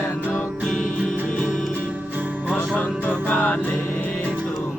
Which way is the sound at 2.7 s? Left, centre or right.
Left.